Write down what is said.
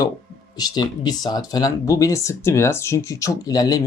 İşte bir saat falan. Bu beni sıktı biraz. Çünkü çok ilerlemiyor.